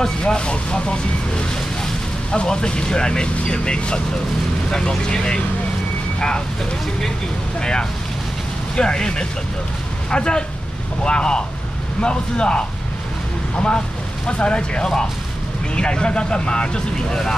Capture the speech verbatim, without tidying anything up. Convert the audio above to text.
我是我我我周星驰的梗啊，啊无我最近越来越越没梗了，咱讲真的，啊，哎呀，越来越没梗了。啊这无啊吼，你妈不吃啊？好吗？我再来一个好不好？你来看他干嘛？就是你的啦。